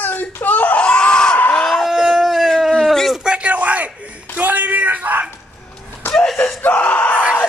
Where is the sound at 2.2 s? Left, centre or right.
Centre.